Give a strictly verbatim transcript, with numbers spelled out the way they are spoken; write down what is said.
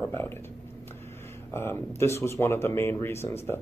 About it. Um, this was one of the main reasons that